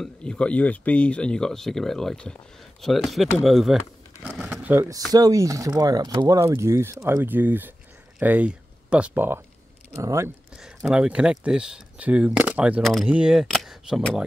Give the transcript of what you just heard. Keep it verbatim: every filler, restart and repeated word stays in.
You've got U S Bs and you've got a cigarette lighter. So let's flip him over. So it's so easy to wire up. So what I would use, I would use a bus bar, all right? And I would connect this to either on here, somewhere like